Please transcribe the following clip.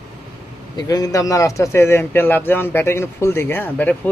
এখানে কিন্তু আপনার আস্তে আস্তে এই যে এম্পিয়ার লাভ, যেমন ব্যাটারি কিন্তু ফুল দিকে, হ্যাঁ, ব্যাটারি ফুল।